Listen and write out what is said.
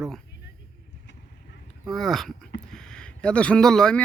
আহ, এত সুন্দর লয়।